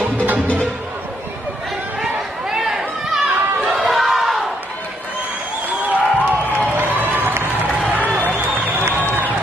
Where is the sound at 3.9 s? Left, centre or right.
Centre.